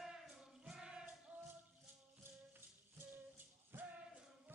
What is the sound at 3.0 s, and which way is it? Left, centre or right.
Music, right.